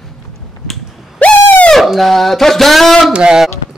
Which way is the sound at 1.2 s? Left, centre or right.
Left.